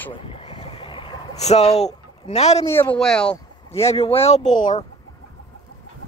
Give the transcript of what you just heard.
So, anatomy of a well, you have your well bore.